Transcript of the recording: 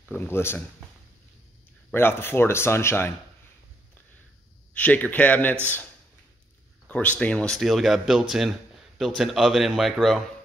Look at them glisten. Right off the Florida sunshine. Shaker cabinets. Of course, stainless steel. We got a built-in oven and micro.